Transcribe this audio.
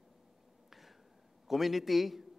Community.